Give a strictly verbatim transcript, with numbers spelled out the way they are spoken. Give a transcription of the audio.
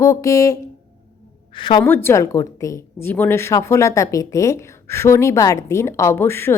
ভাগ্যকে সমুজ্জ্বল করতে, জীবনে সফলতা পেতে শনিবার দিন অবশ্যই।